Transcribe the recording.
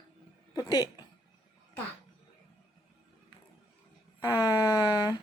Puti. Ka. Ah.